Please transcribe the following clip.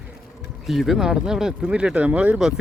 ഇത് നടന്ന് ഇവിടെ എത്തുന്നില്ല കേട്ടോ. നമ്മളൊരു ബസ്.